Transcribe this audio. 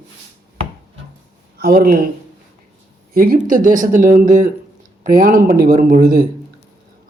அவர்கள் எகிப்து தேசத்திலிருந்து பிரயாணம் பண்ணி வரும்பொழுது.